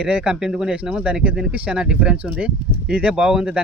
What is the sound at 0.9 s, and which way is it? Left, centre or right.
Speech, right.